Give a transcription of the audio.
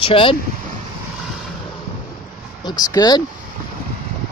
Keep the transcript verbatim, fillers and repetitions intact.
Tread. Looks good.